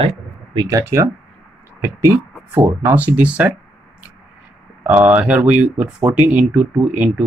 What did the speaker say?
We get here 84. Now see this side, here we got 14 into 2 into